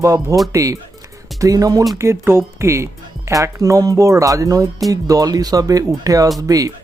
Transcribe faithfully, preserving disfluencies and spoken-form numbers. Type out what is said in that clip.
ভোটে তৃণমূলকে টপকে এক নম্বর রাজনৈতিক দল হিসাবে উঠে আসবে।